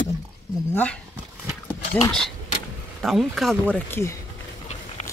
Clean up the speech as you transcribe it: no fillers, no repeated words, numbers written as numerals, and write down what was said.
Vamos lá? Gente, tá um calor aqui.